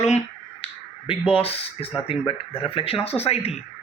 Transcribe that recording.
Bigg Boss is nothing but the reflection of society.